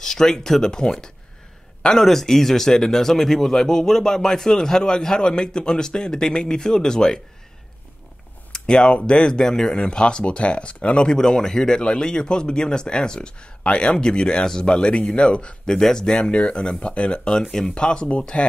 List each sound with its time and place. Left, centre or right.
0.0 s speech: centre
8.5 s speech: centre